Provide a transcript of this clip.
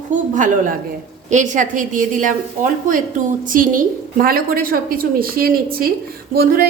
খুব ভালো লাগে। এর সাথেই দিয়ে দিলাম অল্প একটু চিনি। ভালো করে সব কিছু মিশিয়ে নিচ্ছি। বন্ধুরা,